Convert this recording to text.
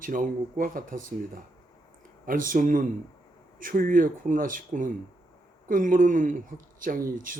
지나온 것과 같았습니다. 알 수 없는 초유의 코로나19는 끝모르는 확장이